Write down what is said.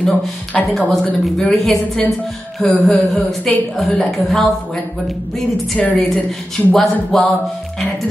I think I was going to be very hesitant. Her state, her health had really deteriorated. She wasn't well, and I didn't.